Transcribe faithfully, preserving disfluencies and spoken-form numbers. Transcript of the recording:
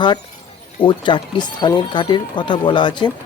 ঘাট ও চারটি স্থানের ঘাটের কথা বলা আছে।